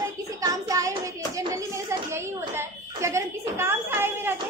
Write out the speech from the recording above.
किसी काम से आए हुए थे, जनरली मेरे साथ यही होता है कि अगर हम किसी काम से आए हुए रहते।